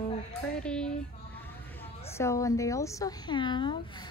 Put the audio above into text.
Pretty. So, and they also have